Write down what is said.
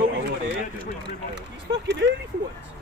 He's fucking early for once.